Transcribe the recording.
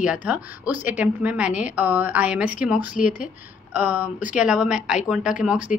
दिया था, उस अटेम्प्ट में मैंने IMS के मॉक्स लिए थे। उसके अलावा मैं आईक्वांटा के मॉक्स।